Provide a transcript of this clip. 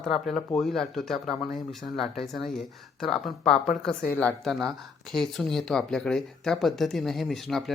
तर आपल्याला पोळी लाटतो त्याप्रमाणे हे मिश्रण लाटायचं नाही आहे, तर आपण पापड कसे लाटताना खेचून घेतो आपल्याकडे त्या पद्धतीनं हे मिश्रण आपल्याला.